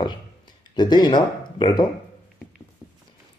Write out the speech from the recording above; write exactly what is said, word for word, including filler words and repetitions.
لدينا بعد.